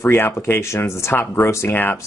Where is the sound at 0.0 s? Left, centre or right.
Left.